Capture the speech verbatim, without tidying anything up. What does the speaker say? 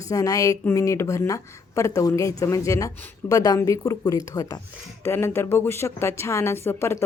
असं ना एक मिनिटभर ना परतवून घ्यायचं, म्हणजे ना बदाम बी कुरकुरीत होतात. त्यानंतर बघू शकता छान असं परत.